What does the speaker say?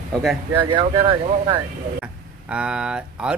Ok. Dạ dạ ok thầy, cảm ơn thầy. Ở.